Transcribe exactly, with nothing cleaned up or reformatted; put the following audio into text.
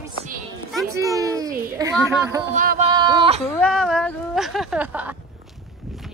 김치. 구아바 구아바. 구아바 구아바.